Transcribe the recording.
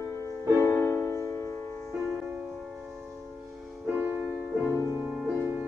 (no speech)